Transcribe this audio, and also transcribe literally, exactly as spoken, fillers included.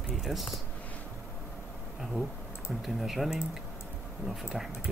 P S، اهو container running. ولو فتحنا كده.